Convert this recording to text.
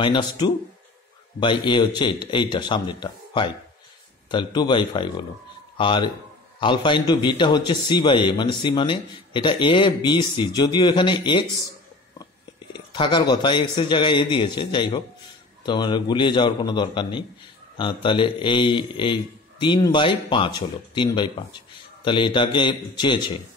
-2 by এ হচ্ছে এইটা সামনেরটা 5, তাহলে 2/5 হলো। আর alpha into beta হচ্ছে সি বাই এ, মানে সি মানে এটা A B C, যদিও এখানে এক্স থাকার কথা, এক্সের জায়গায় এ দিয়েছে, যাই হোক তোমার গুলিয়ে যাওয়ার কোনো দরকার নেই। তাহলে এই 3/5 হলো, 3/5, তাহলে এটাকে চেয়েছে।